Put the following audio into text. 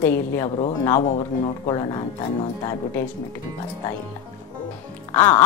ಇರಲಿ ಅವರು, ನಾವು ಅವ್ರನ್ನ ನೋಡ್ಕೊಳ್ಳೋಣ ಅಂತ ಅನ್ನುವಂಥ ಅಡ್ವರ್ಟೈಸ್ಮೆಂಟ್ಗಳು ಬರ್ತಾ ಇಲ್ಲ.